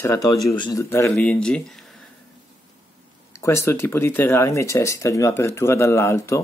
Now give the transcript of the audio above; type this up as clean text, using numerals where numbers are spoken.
Ceratogyrus darlingi. Questo tipo di terrari necessita di un'apertura dall'alto.